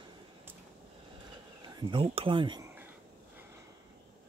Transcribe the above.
No climbing.